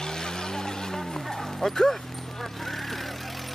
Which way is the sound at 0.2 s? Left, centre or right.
Left.